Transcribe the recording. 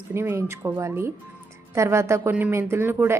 వేయించుకోవాలి. తర్వాత కొన్ని మెంతులను కూడా.